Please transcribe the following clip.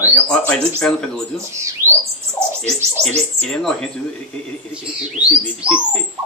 Olha, dois pés no pé do outro, viu? Ele é nojento, viu? Esse vídeo.